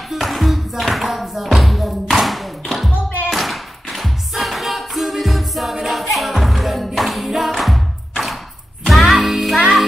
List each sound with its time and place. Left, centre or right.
0.1 s music: centre
3.3 s tap: centre
7.2 s music: centre